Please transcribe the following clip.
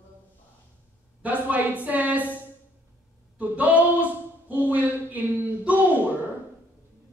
That's why it says, to those who will endure.